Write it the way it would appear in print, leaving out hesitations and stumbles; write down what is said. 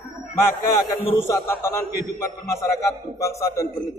Maka akan merusak tatanan kehidupan bermasyarakat, berbangsa, dan bernegara.